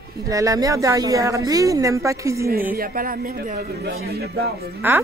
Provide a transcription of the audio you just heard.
Il a la mer derrière lui, il n'aime pas cuisiner. Il n'y a pas la mer derrière lui. Hein?